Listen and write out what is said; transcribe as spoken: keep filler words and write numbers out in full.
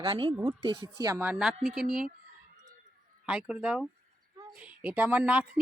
বাগানে ঘুরতে এসেছি আমার নাতনিকে নিয়ে। হাই করে দাও। এটা আমার নাতনি।